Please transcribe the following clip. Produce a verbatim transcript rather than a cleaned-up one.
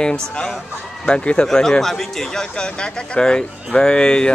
Ban kỹ thuật right here. Very, very.